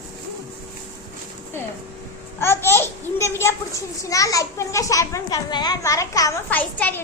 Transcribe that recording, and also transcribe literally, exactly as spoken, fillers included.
Okay, இந்த video பிடிச்சிருந்துச்சுன்னா like பண்ணுங்க, ஷேர் பண்ணுங்க, மறக்காம ஃபைவ் ஸ்டார்.